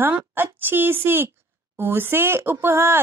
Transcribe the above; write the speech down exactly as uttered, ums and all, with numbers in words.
हम अच्छी सीख। ऊ से उपहार।